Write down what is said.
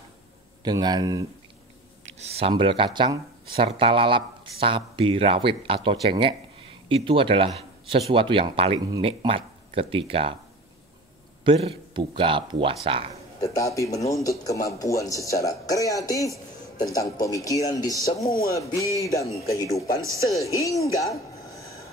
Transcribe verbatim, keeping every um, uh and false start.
Dengan sambal kacang serta lalap cabai rawit atau cengek itu adalah sesuatu yang paling nikmat ketika berbuka puasa. Tetapi menuntut kemampuan secara kreatif tentang pemikiran di semua bidang kehidupan sehingga.